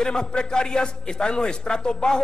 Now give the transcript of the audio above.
Más precarias están en los estratos bajos.